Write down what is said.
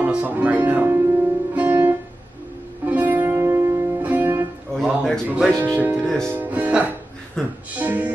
Or something right now. Oh, your next relationship to this.